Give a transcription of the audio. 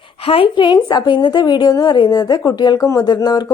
hi friends, അപ്പോൾ ഇന്നത്തെ video എന്ന് പറയുന്നത് കുട്ടികൾക്കും മുതിർന്നവർക്കും